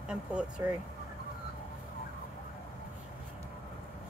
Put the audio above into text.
and pull it through.